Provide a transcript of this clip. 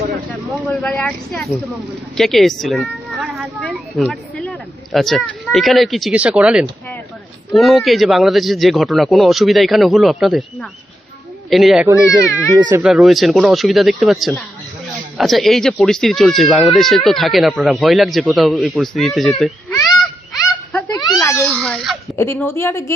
মঙ্গলবারে আসছে, আজকে মঙ্গলবার। কে কে এসেছিলেন? আমার হাজবেন্ড, আমার ছেলে আর আমি। আচ্ছা, এখানে কি চিকিৎসা করালেন? হ্যাঁ, করাইছি। কোনো কি এই যে বাংলাদেশের যে ঘটনা, কোনো অসুবিধা এখানে হলো আপনাদের? না। এ নিয়ে এখন এই যে বিএসএফরা রয়েছেন, কোনো অসুবিধা দেখতে পাচ্ছেন? আচ্ছা, এই যে পরিস্থিতি চলছে, বাংলাদেশে তো থাকেন আপনারা, ভয় লাগছে কোথাও এই পরিস্থিতিতে যেতে? হয়তো একটু লাগেই ভয়। এদিন নদিয়ার।